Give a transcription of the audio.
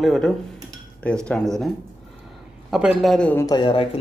ഒരു ടേസ്റ്റാണിതിന്. അപ്പോൾ എല്ലാവരും ഇതൊന്ന് തയ്യാറാക്കി.